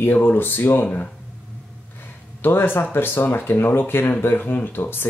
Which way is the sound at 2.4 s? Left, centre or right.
Left.